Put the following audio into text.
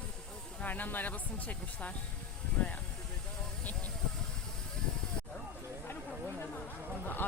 Berna'nın arabasını çekmişler buraya. Burada.